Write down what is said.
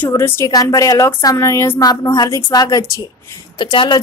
છું વૃષ્ટિ કાનભરિયા. લોક સામના ન્યૂઝમાં આપનું હાર્દિક સ્વાગત છે. તો ચાલો.